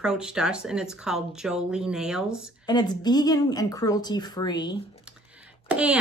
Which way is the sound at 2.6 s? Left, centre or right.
Centre.